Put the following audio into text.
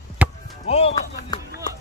Boa, Marcelinho.